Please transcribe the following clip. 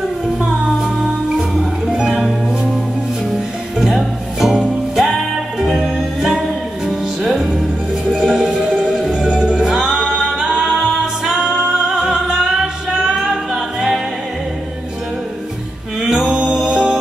Mon amour, ne vous déplaise. En dansant la javanaise, nous.